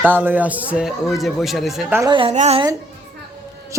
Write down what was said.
তালই আসছে, ওই যে বসে রয়েছে। তালই হ্যাঁ আহেন।